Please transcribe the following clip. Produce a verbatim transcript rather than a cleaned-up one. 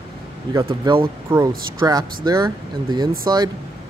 You got the Velcro straps there in the inside.